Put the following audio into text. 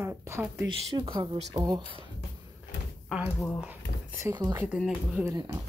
I pop these shoe covers off, I will take a look at the neighborhood and